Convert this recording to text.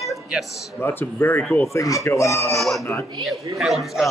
Yes. Lots of very cool things going on and whatnot. Yeah, panel discussion.